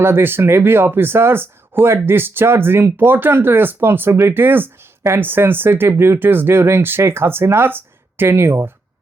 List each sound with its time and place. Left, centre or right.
0.0 s speech: right